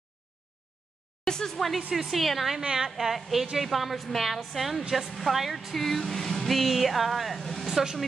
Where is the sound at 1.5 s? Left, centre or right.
Centre.